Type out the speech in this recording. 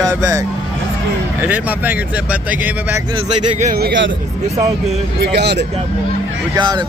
Got it back. It hit my fingertip, but they gave it back to us. They did good. We got it. It's all good. We got it. We got it.